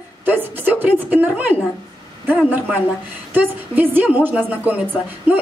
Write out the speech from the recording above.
То есть все, в принципе, нормально. Да, нормально. То есть везде можно знакомиться. Ну,